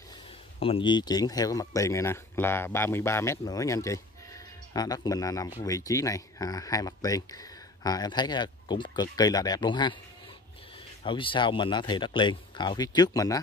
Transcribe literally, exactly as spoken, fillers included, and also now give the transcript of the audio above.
Mình di chuyển theo cái mặt tiền này nè là ba mươi ba mét nữa nha anh chị. À, đất mình là nằm cái vị trí này, à, hai mặt tiền. À, em thấy cũng cực kỳ là đẹp luôn ha. Ở phía sau mình thì đất liền, ở phía trước mình á.